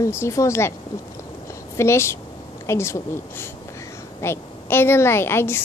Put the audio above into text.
Zifeng's like finished, I just won't eat. Like, and then like I just.